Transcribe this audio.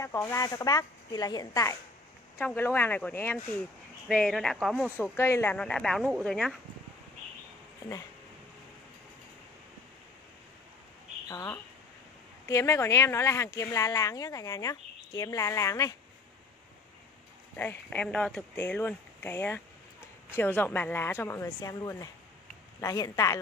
Có hoa cho các bác, vì là hiện tại trong cái lô hàng này của nhà em thì về nó đã có một số cây là nó đã báo nụ rồi nhá. Đây này. Đó. Kiếm này của nhà em nó là hàng kiếm lá láng nhá cả nhà nhá. Kiếm lá láng này. Đây, em đo thực tế luôn cái chiều rộng bản lá cho mọi người xem luôn này. Là hiện tại.